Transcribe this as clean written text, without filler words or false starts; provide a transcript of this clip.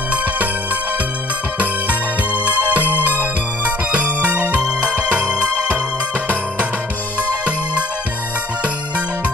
(no speech)